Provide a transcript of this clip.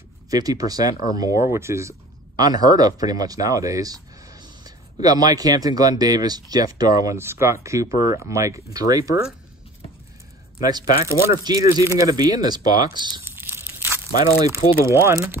50% or more, which is unheard of pretty much nowadays. We got Mike Hampton, Glenn Davis, Jeff Darwin, Scott Cooper, Mike Draper. Next pack. I wonder if Jeter's even going to be in this box. Might only pull the one.